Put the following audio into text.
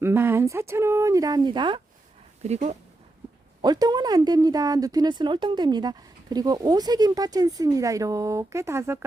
14,000원이라 합니다. 그리고 얼똥은 안 됩니다. 누피너스는 얼똥됩니다. 그리고 오색 임파첸스입니다. 이렇게 5가지.